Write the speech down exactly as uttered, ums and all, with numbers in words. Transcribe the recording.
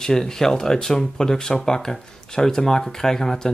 Als je geld uit zo'n product zou pakken, zou je te maken krijgen met een